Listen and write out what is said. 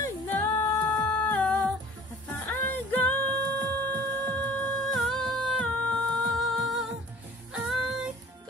Know how far I go. I